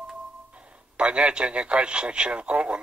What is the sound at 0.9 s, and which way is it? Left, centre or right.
Speech, right.